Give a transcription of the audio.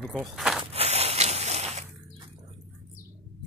Bekocht.